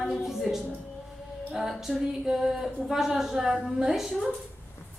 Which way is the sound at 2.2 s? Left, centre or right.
Centre.